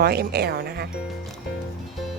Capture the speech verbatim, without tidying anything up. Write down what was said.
ร้อย มิลลิลิตร นะคะ